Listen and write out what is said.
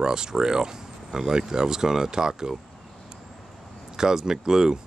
Frostrail. I like that. I was going to taco. Cosmic Glue.